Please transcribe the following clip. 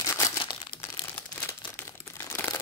(no speech)